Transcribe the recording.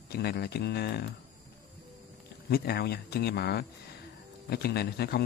Chân này là chân mid out nha, chân M. Cái chân này nó không.